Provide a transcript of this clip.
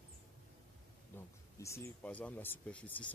Donc ici, par exemple, la superficie.